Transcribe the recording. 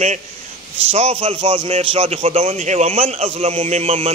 में साफ अल्फाज में इरशाद खुदावंद है, वमन अज़लमु मिम्मन।